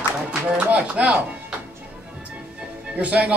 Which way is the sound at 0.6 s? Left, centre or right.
Right.